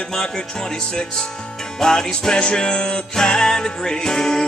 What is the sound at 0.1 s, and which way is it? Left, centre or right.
Speech, centre.